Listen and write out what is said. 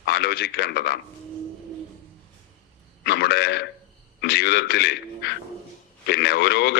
ആലോചിക്കേണ്ടതാണ്. നമ്മുടെ ജീവിതത്തിൽ പിന്നെ ഓരോ